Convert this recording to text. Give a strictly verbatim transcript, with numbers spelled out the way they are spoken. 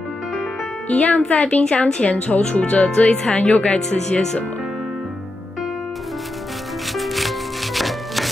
一样在冰箱前踌躇着这一餐又该吃些什么。